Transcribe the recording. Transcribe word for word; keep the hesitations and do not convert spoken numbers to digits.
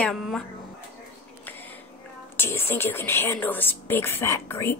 Do you think you can handle this big fat Greek?